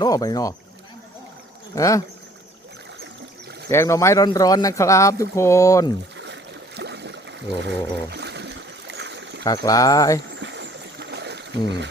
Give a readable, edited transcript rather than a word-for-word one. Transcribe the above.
เนาะไปเนาะ ฮะ แกงหน่อไม้ร้อนๆนะครับทุกคน โอ้โห คักหลาย